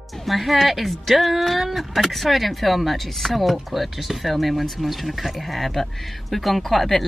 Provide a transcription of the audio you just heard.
My hair is done. I'm sorry I didn't film much. It's so awkward just filming when someone's trying to cut your hair, but we've gone quite a bit.